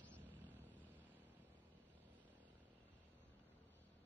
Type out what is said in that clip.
(no speech)